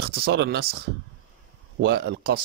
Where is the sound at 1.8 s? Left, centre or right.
Right.